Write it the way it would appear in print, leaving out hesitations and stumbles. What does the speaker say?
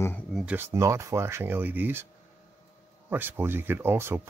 Just not flashing LEDs. Or I suppose you could also